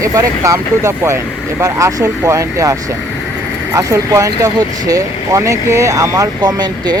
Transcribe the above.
এবারে come to the point, এবার আসল পয়েন্টে আসেন। আসল পয়েন্টটা হচ্ছে, অনেকে আমার কমেন্টে